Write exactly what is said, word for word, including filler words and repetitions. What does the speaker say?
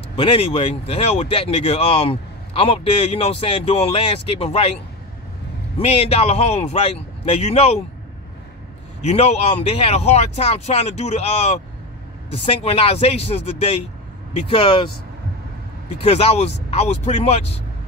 But anyway, the hell with that nigga. Um, I'm up there, you know what I'm saying, doing landscaping, right? Million dollar homes, right? Now, you know, you know, um, they had a hard time trying to do the, uh, the synchronizations today because, because I was, I was pretty much